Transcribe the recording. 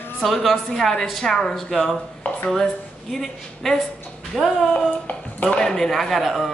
So we're gonna see how this challenge go. So let's get it. Let's go. But wait a minute, I gotta